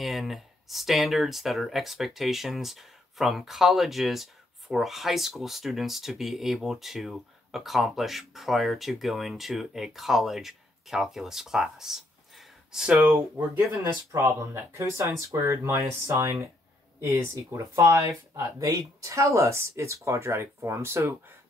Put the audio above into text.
In standards that are expectations from colleges for high school students to be able to accomplish prior to going to a college calculus class. So we're given this problem that cosine squared minus sine is equal to 5. They tell us it's quadratic form, so